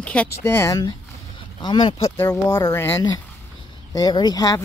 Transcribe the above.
Catch them. I'm going to put their water in. They already have.